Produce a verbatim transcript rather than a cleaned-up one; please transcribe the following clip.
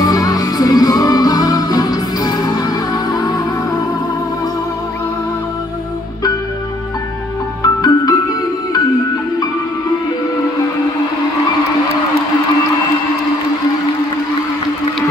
Sa'yo hanggang sa huli.